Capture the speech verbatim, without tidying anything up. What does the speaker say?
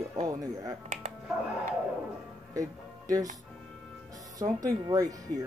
Oh, nigga. I, it, there's something right here.